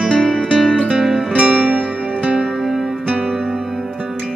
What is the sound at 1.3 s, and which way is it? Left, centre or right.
Music, right.